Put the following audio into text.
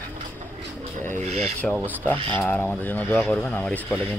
এই হচ্ছে অবস্থা। আর আমাদের জন্য দোয়া করবেন, আমার স্কোয়াডে।